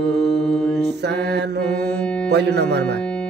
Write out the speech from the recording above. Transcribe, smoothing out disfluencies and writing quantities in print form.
सानो पहिलो नम्बरमा।